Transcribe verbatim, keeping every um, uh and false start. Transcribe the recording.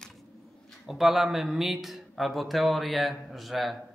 Obalamy mit albo teorię, że